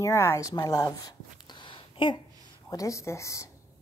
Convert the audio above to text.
Your eyes, my love. Here, what is this?